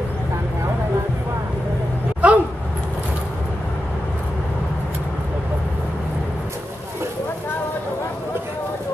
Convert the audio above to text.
ต้อง